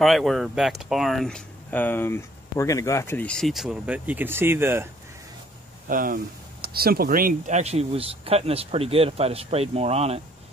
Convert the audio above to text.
All right, we're back to barn. We're going to go after these seats a little bit. You can see the Simple Green actually was cutting this pretty good if I'd have sprayed more on it.